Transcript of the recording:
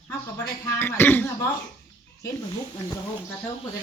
เฮาก็บ่ได้ถามว่าเมื่อบ่ เห็นเพิ่นฮุบมันก็โฮมกระเทิงเพิ่นก็